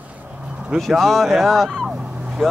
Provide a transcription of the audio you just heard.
Schau her. Schau.